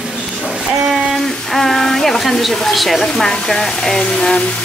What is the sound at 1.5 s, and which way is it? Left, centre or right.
Speech, centre.